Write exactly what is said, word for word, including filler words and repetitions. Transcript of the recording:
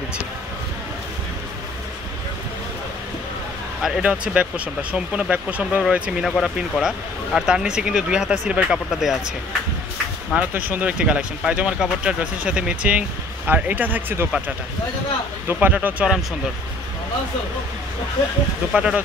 দিচ্ছি। আর এটা হচ্ছে ব্যাক পোর্শনটা, সম্পূর্ণ ব্যাক পোর্শনটাও রয়েছে মিনা করা, প্রিন্ট করা। আর তার নিচে কিন্তু দুই হাতা সিলভার কাপড়টা দেওয়া আছে। মারাত্মক সুন্দর একটি কালেকশন। পায়জামার কাপড়টা ড্রেসের সাথে ম্যাচিং। আর এটা থাকছে দোপাট্টাটা, দোপাট্টাটাও চরম সুন্দর, দোপাট্টাটাও।